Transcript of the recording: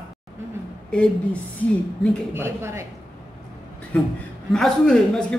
ABC ninka i baray. Ii baray. Maxaa sugayay? Ma iska.